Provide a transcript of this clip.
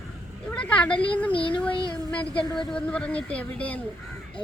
ഇവിടെ കടലിൽ നിന്ന് മീൻ പോയി മേടിച്ചോണ്ട് വരുമെന്ന് പറഞ്ഞിട്ട് എവിടെയെന്ന്.